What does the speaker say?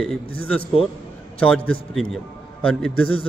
If this is the score, charge this premium. And if this is the